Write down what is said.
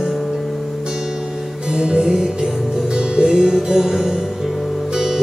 还没感的味道。